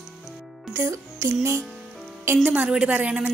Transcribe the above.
അത് പിന്നെ എന്ത് മറുപടി പറയണമെന്ന്.